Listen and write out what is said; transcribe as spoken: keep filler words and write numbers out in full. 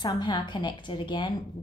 Somehow connected again.